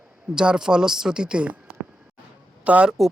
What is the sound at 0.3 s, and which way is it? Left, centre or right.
Speech, centre.